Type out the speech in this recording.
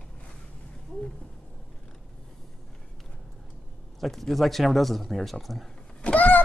It's like she never does this with me or something.